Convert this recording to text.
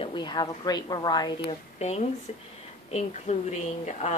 We have a great variety of things, including